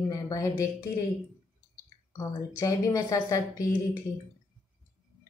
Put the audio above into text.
मैं बाहर देखती रही और चाय भी मैं साथ साथ पी रही थी।